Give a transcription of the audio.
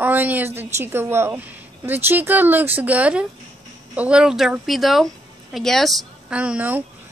All I need is the Chica. Well, the Chica looks good. A little derpy though, I guess. I don't know.